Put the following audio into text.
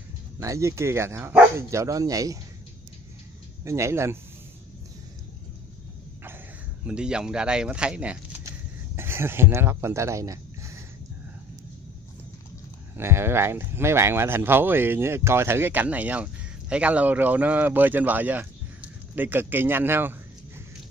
Nãy dưới kia kìa đó, cái chỗ đó nó nhảy lên. Mình đi vòng ra đây mới thấy nè. Thì nó lóc mình tới đây nè. Nè mấy bạn mà ở thành phố thì coi thử cái cảnh này nha. Thấy cá lô rô nó bơi trên bờ chưa? Đi cực kỳ nhanh không?